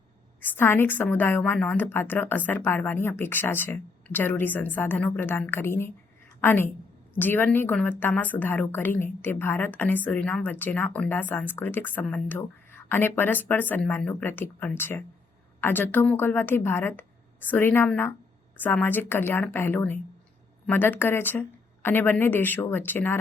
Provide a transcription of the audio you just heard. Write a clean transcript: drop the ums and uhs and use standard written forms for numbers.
સ્થાનિક સમુદાયોમાં નોંધપાત્ર અસર પાડવાની અપેક્ષા છે. જરૂરી સંસાધનો પ્રદાન કરીને અને જીવનની ગુણવત્તામાં સુધારો કરીને તે ભારત અને સુરીનામ વચ્ચેના ઊંડા સાંસ્કૃતિક સંબંધો અને પરસ્પર સન્માનનું પ્રતીક પણ છે. આ જથ્થો મોકલવાથી ભારત સુરીનામના સામાજિક કલ્યાણ પહેલોને મદદ કરે છે અને બંને દેશો વચ્ચેના.